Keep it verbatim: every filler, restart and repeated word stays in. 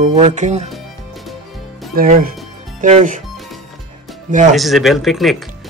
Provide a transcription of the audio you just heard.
We're working. There's, there's, now. This is a bell picnic.